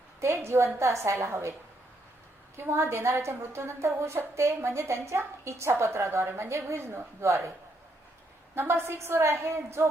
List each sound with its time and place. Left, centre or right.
0.2 s a woman's voice: right
2.6 s a woman's voice: right
8.5 s a woman's voice: right